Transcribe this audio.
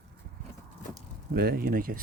Ve yine kestik.